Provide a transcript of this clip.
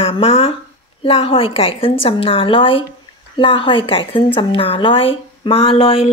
မႃး၊ လ ႁွႆႈၵၢႆႇၶိုၼ်းၸမ်ႈၼႃႈ လွႆး၊ လ ႁွႆႈၵၢႆႇၶိုၼ်းၸမ်ႈၼႃႈ လွႆး၊ မႃးလွႆး။